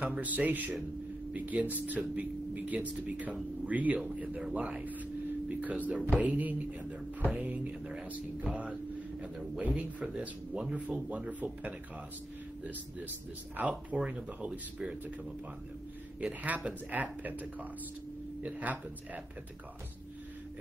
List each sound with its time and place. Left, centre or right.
0.0 s speech: right
10.5 s speech: centre
13.6 s speech: right
16.2 s speech: right